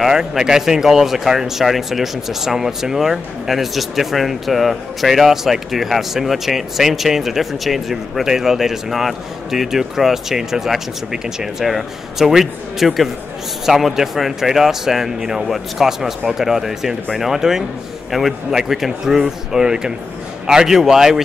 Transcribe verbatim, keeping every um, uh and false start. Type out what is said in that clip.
Are. Like, I think all of the current sharding solutions are somewhat similar, and it's just different uh, trade-offs. Like, do you have similar chain, same chains or different chains? Do you rotate validators or not? Do you do cross-chain transactions through Beacon Chain, et cetera? So we took a somewhat different trade-offs than, you know, what Cosmos, Polkadot, and Ethereum two point oh are doing, and we like we can prove or we can argue why we